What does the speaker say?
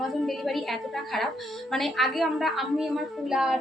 Amazon delivery এতটা খারাপ, মানে আগে আমি আমার কুলার,